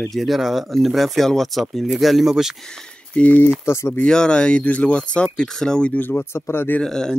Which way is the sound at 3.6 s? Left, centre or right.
Left.